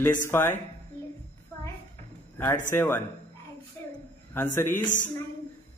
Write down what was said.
Less 5. Less 5. Add 7. Add 7. Answer is? 9.